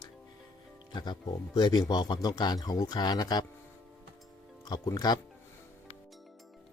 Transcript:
นะครับผมเพื่อให้เพียงพอความต้องการของลูกค้านะครับ ขอบคุณครับ